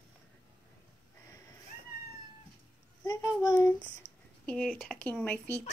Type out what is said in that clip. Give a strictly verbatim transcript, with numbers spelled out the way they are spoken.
Little ones. You're attacking my feet.